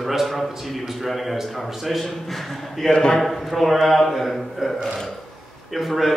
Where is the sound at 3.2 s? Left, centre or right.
Centre.